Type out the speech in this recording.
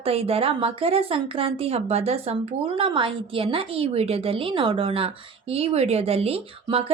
25ರ ಮಕರ ಸಂಕ್ರಾಂತಿ ಹಬ್ಬದ ಸಂಪೂರ್ಣ ಮಾಹಿತಿಯನ್ನು ಈ ವಿಡಿಯೋದಲ್ಲಿ ನೋಡೋಣ. ಈ ವಿಡಿಯೋದಲ್ಲಿ ಮಕರ.